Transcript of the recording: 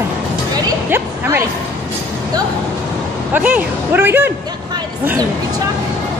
Ready? Yep, I'm ready. Go. Okay, what are we doing? Yeah, hi, this is Peachock.